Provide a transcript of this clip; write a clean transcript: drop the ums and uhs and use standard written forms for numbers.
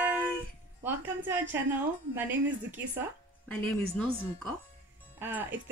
Welcome to our channel. My name is Zukiswa. My name is Nozuko. If